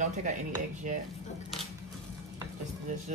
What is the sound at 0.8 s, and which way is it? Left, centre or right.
Speech, right.